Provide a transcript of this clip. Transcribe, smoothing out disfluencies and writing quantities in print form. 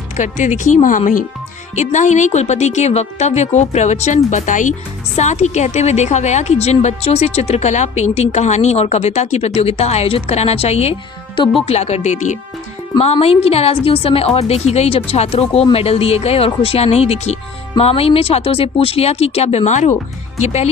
करते दिखी महामहिम। इतना ही नहीं, कुलपति के वक्तव्य को प्रवचन बताई, साथ ही कहते हुए देखा गया कि जिन बच्चों से चित्रकला, पेंटिंग, कहानी और कविता की प्रतियोगिता आयोजित कराना चाहिए तो बुक लाकर दे दिए। महामहिम की नाराजगी उस समय और देखी गई जब छात्रों को मेडल दिए गए और खुशियां नहीं दिखी। महामहिम ने छात्रों से पूछ लिया कि क्या बीमार हो? ये पहली।